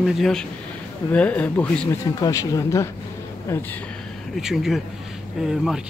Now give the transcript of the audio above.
Ediyor ve bu hizmetin karşılığında evet, üçüncü market.